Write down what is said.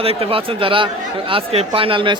দেখতে পাচ্ছেন যারা আজকে ফাইনাল ম্যাচ।